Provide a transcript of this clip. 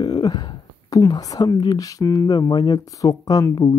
Бұл на самом деле шынында маньякты соққан бұл.